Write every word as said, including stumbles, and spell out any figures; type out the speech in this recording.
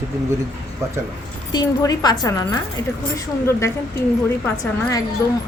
তিন ভরি পাঁচ আনা। তিন ভরি পাঁচ আনা না? এটা খুবই সুন্দর দেখেন, তিন ভরি পাঁচ আনা একদম।